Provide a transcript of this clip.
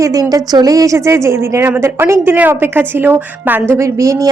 সেই দিনটা চলেই এসেছে, যেই দিনের আমাদের অনেক দিনের অপেক্ষা ছিল বান্ধবীর বিয়ে নিয়ে।